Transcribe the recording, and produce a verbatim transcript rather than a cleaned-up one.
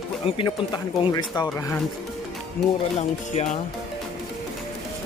Ang pinupuntahan kong restaurant, mura lang siya.